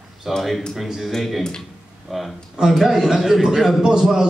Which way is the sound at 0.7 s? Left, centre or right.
Centre.